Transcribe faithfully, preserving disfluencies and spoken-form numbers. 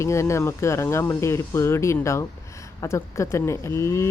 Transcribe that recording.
തന്നെ നമുക്ക് ഇറങ്ങാൻ വേണ്ടി ഒരു പേടി ഉണ്ടാവും. അതൊക്കെ തന്നെ എല്ലാ.